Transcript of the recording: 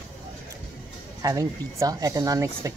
Having pizza at an unexpected.